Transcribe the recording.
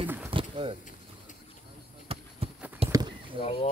Evet. Bravo.